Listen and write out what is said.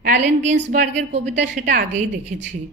Allen গিন্সবার্গের কবিতা সেটা আগেই দেখেছি।